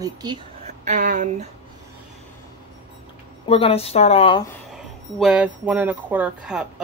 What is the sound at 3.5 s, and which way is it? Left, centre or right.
Speech, centre.